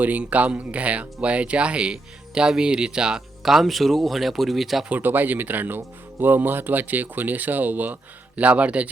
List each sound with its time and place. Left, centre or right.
0.0 s speech: right; by 4.9 s centre
4.9 s speech: right